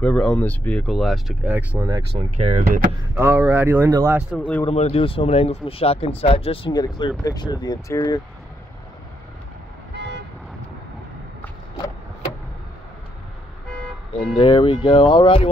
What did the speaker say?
Whoever owned this vehicle last took excellent, excellent care of it. Alrighty, Linda, lastly, what I'm going to do is film an angle from the shotgun side just so you can get a clear picture of the interior. And there we go. Alrighty.